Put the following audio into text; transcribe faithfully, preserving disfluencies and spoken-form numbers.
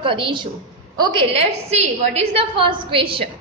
કરીશું. Okay, let's see what is the first question.